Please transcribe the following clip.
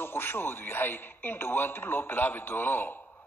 Qorshahoodu yahay in dhowaan dib loo bilaabi doono.